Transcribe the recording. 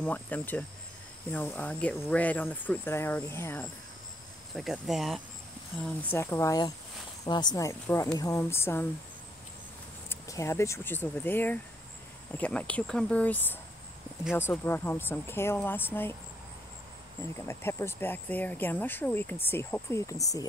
Want them to, you know, get red on the fruit that I already have. So I got that. Zacariah last night brought me home some cabbage, which is over there. I got my cucumbers. He also brought home some kale last night. And I got my peppers back there. Again, I'm not sure what you can see. Hopefully you can see.